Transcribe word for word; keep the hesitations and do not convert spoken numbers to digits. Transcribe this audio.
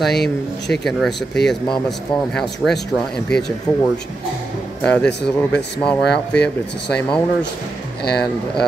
Same chicken recipe as Mama's Farmhouse Restaurant in Pigeon Forge. Uh, this is a little bit smaller outfit, but it's the same owners, and uh,